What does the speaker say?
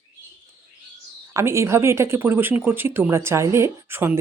আমি এইভাবে এটাকে পরিবেশন করছি, তোমরা চাইলে সন্দেশ।